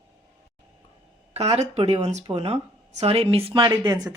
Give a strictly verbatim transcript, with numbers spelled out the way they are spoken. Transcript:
ಖಾರದ ಪುಡಿ ಒಂದು ಸ್ಪೂನು. ಸಾರಿ, ಮಿಸ್ ಮಾಡಿದ್ದೆ ಅನ್ಸುತ್ತೆ.